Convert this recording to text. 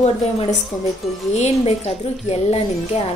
ಒಡವೆ ಮಾಡಿಸ್ಕೊಬೇಕು, ಏನು ಬೇಕಾದರೂ ಎಲ್ಲ ನಿಮಗೆ.